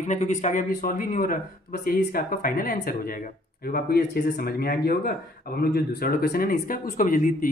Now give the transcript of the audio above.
लिखना, क्योंकि इसका आगे अभी सॉल्व ही नहीं हो रहा। तो बस यही इसका आपका फाइनल आंसर हो जाएगा। I hope आपको ये अच्छे से समझ में आ गया होगा। अब हम लोग जो दूसरा वाला क्वेश्चन है ना इसका, उसको भी जल्दी।